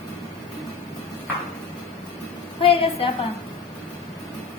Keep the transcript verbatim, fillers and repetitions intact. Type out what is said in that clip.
হয়ে গেছে আপা।